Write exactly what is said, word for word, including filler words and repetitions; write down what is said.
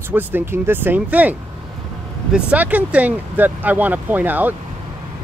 Was thinking the same thing. The second thing that I want to point out